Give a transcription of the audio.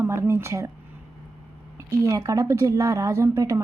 మరణించారు. ఈయన కడప జిల్లా రాజంపేట.